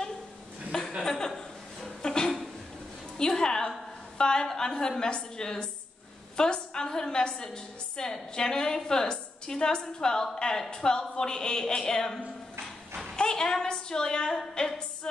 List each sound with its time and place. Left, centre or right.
0.7 s chuckle: centre
1.0 s a sound: centre
4.2 s a woman's voice: centre